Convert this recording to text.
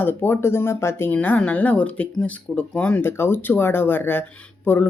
அது போட்டதுமே பார்த்திங்கன்னா நல்லா ஒரு திக்னஸ் கொடுக்கும். இந்த கவுச்சு வாடை வர்ற பொருள்.